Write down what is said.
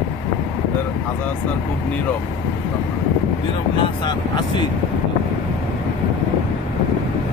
আজহার sir খুব নীরব, বুঝলাম না। নীরব না স্যার, আসি।